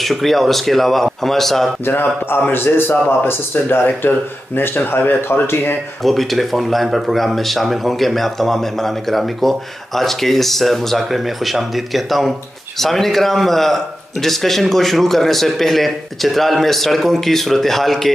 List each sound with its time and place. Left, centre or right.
0.0 s speech: centre
1.9 s speech: left
6.0 s speech: centre